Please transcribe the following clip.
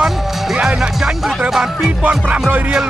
រីឯអ្នកចាញ់គឺត្រូវបាន2500រៀល។